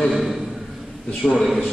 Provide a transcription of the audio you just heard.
Le suore che